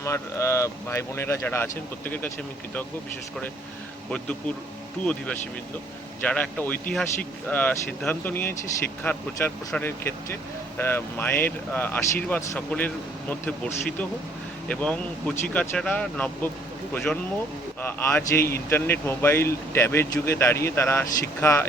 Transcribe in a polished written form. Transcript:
আমার ভাই বোনেরা যারা আছেন প্রত্যেকের কাছে আমি কৃতজ্ঞ, বিশেষ করে বৈদ্যপুর 2 অধিবাসীবৃন্দ যারা একটা ঐতিহাসিক সিদ্ধান্ত নিয়েছে শিক্ষার প্রচার প্রসারের ক্ষেত্রে। মায়ের আশীর্বাদ সকলের মধ্যে বর্ষিত হোক এবং কচিকাচারা নব্য প্রজন্ম আজ এই ইন্টারনেট মোবাইল ট্যাবের যুগে দাঁড়িয়ে তারা শিক্ষা।